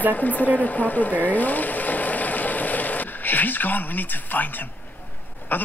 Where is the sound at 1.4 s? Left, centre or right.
Left.